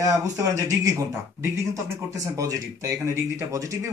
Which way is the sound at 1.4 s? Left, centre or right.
Right.